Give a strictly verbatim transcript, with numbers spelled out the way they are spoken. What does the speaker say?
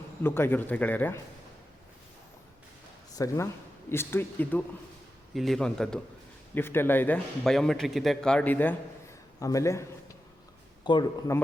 Look ಆಗಿರುತ್ತೆ ಗೆಳೆಯರೆ, ಸರಿನಾ? ಇಷ್ಟು ಇದು ಇಲ್ಲಿರುವಂಥದ್ದು. ಲಿಫ್ಟ್ ಎಲ್ಲ ಇದೆ, ಬಯೋಮೆಟ್ರಿಕ್ ಇದೆ, ಕಾರ್ಡ್ ಇದೆ, ಆಮೇಲೆ ಕೋಡು ನಂಬರ್.